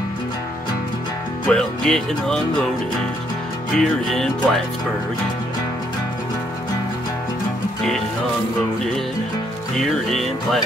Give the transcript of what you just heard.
Well, getting unloaded here in Plattsburgh. Getting unloaded here in Plattsburgh.